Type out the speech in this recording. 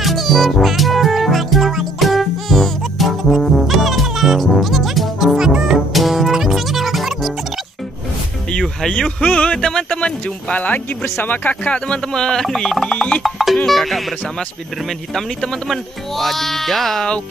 Ayuh, ayuh, teman-teman, jumpa lagi bersama kakak teman-teman. Widih, kakak bersama Spiderman hitam nih teman-teman. Wadidaw.